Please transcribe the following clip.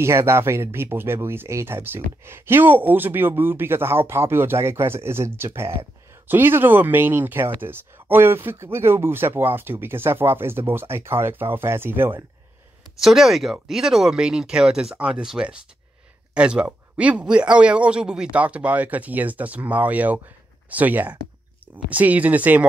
He has not faded people's memories anytime soon. He will also be removed because of how popular Dragon Quest is in Japan. So these are the remaining characters. Oh yeah, we can remove Sephiroth too, because Sephiroth is the most iconic Final Fantasy villain. So there we go. These are the remaining characters on this list as well. Oh yeah, we're also removing Dr. Mario because he is just Mario. So yeah. See, using the same